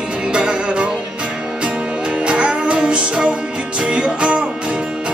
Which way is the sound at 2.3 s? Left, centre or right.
Right.